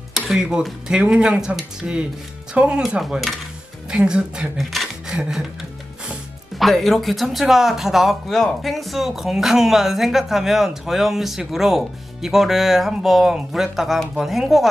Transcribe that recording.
저 이거 대용량 참치 처음 사봐요. 펭수 때문에. 네, 이렇게 참치가 다 나왔고요. 펭수 건강만 생각하면 저염식으로 이거를 한번 물에다가 한번 헹궈.